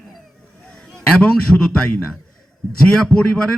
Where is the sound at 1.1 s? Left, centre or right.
Centre.